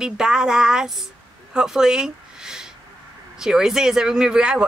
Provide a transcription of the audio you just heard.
Be badass. Hopefully. She always is every movie I watch.